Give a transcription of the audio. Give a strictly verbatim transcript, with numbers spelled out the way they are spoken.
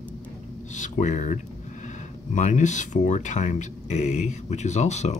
squared minus four times a, which is also